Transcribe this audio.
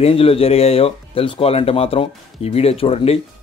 రేంజ్లో జరిగాయో తెలుసుకోవాలంటే మాత్రం ఈ వీడియో చూడండి.